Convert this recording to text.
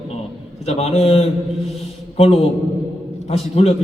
진짜 많은 걸로 다시 돌려.